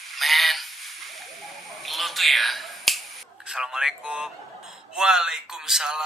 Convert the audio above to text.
Men, lo tuh ya. Assalamualaikum. Waalaikumsalam.